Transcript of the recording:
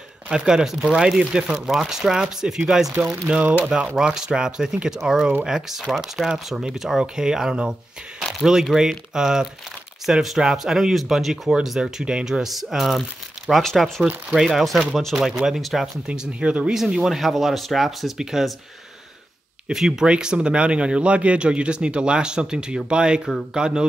I've got a variety of different ROK straps. If you guys don't know about ROK straps, I think it's ROX, ROK straps, or maybe it's ROK, I don't know. Really great set of straps. I don't use bungee cords, they're too dangerous. ROK straps work great. I also have a bunch of like webbing straps and things in here. The reason you want to have a lot of straps is because if you break some of the mounting on your luggage, or you just need to lash something to your bike, or God knows